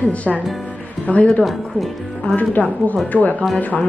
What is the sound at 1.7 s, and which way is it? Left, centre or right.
Speech, centre.